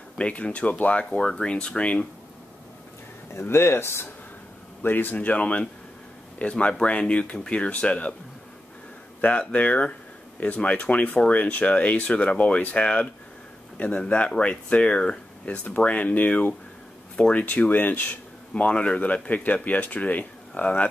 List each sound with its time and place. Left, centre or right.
0.2 s speech: left
3.3 s speech: left
4.8 s speech: left
9.5 s speech: left